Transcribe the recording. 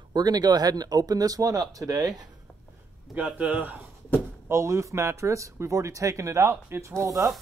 We're gonna go ahead and open this one up today. We've got the Aloef mattress. We've already taken it out. It's rolled up.